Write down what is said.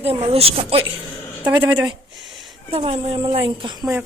Де малышка? Ой, давай, давай, давай. Давай, моя маленька, моя.